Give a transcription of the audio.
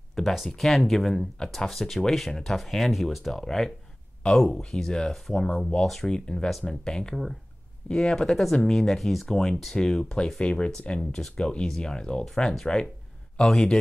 The best he can given a tough situation, a tough hand he was dealt, right? Oh, he's a former Wall Street investment banker? Yeah, but that doesn't mean that he's going to play favorites and just go easy on his old friends, right? Oh, he did.